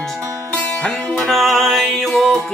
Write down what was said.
And when I awoke.